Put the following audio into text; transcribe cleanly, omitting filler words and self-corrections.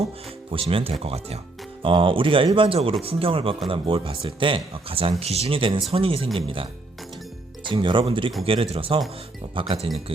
보시면 될 것 같아요. 우리가 일반적으로 풍경을 봤거나 뭘 봤을 때 가장 기준이 되는 선이 생깁니다. 지금 여러분들이 고개를 들어서 바깥에 있는 그